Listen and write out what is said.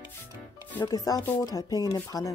이렇게 싸도 달팽이는 반응.